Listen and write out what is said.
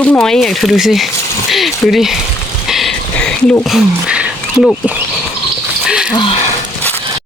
ลูกน้อยอยากเธอดูสิ ดูดิ ลูก ลูก